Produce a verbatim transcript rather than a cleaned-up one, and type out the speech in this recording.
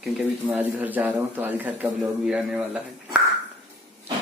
क्योंकि अभी तो मैं आज घर जा रहा हूँ, तो आज घर का ब्लॉग भी आने वाला है।